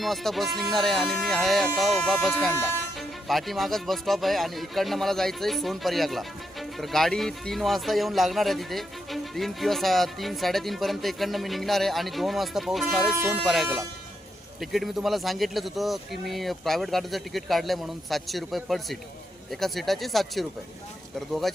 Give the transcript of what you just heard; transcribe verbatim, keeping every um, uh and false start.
वाजता बस निघणार आहे आणि मी आहे आता उभा बस स्टँडला. पाठीमागच बस स्टॉप आहे आणि इकडनं मला जायचं आहे सोनप्रयागला. तर गाडी तीन वाजता येऊन लागणार आहे तिथे. तीन किंवा सा तीन साडेतीनपर्यंत इकडनं मी निघणार आहे आणि दोन वाजता पोहोचणार आहे सोनप्रयागला. तिकीट मी तुम्हाला सांगितलंच होतं की मी प्रायव्हेट गाडीचं तिकीट काढलं आहे म्हणून सातशे रुपये पर सीट, एका सीटाचे सातशे रुपये. तर दोघांचे.